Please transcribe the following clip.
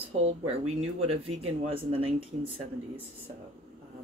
Household where we knew what a vegan was in the 1970s. So.